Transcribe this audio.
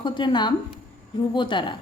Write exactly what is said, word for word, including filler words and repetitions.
নক্ষত্রের নাম ধ্রুবতারা।